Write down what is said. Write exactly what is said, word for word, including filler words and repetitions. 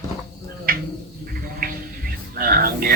หน้าหางเดียว